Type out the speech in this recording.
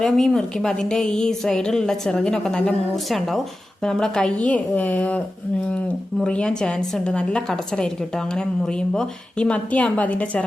മീൻ മുറിക്കുമ്പോൾ അതിന്റെ ഈ സൈഡിലുള്ള ചിറകിനൊക്കെ നല്ല മൂർച്ച ഉണ്ടാവും. അപ്പോൾ നമ്മുടെ കൈ മുറിയാൻ ചാൻസ് ഉണ്ട്. നല്ല കടച്ചലായിരിക്കും കേട്ടോ അങ്ങനെ മുറിയുമ്പോൾ. ഈ മത്തിയാകുമ്പോൾ അതിന്റെ